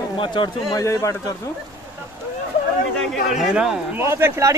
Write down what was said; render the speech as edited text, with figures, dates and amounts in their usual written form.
म चढ्छु, म यहीबाट चढ्छु, होइन।